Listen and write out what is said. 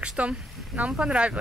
Что нам понравилось.